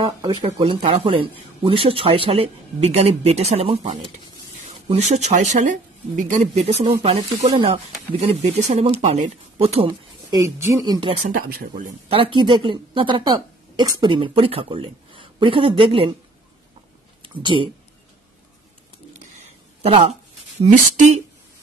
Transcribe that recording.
আবিষ্কার করলেন তারা হলেন 1906 সালে বিজ্ঞানী বেটেসন এবং পানেট। 1906 সালে বিজ্ঞানী বেটেসন এবং পানেট কি করলেন না, বিজ্ঞানী বেটেসন এবং পানেট প্রথম এই জিন ইন্টারাকশনটা আবিষ্কার করলেন। তারা কি দেখলেন না, তারা একটা এক্সপেরিমেন্ট পরীক্ষা করলেন। পরীক্ষাতে দেখলেন যে তারা মিষ্টি